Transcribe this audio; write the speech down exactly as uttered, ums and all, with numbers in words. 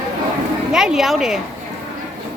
ยายเหลียวเด้